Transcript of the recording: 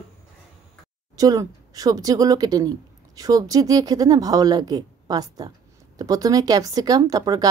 চলুন সবজিগুলো কেটে নিই। সবজি দিয়ে খেতে না ভালো লাগে পাস্তা। তো প্রথমে ক্যাপসিকাম, তারপর।